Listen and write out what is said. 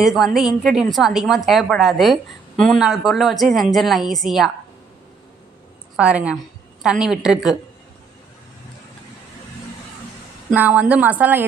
இதுக்கு வந்து இன்க்ரீடியன்ஸும் அதிகமாக தேவைப்படாது. 3-4 பொருளை வச்சு செஞ்சிடலாம் ஈஸியாக. பாருங்கள், தண்ணி விட்டுருக்கு. நான் வந்து மசாலா.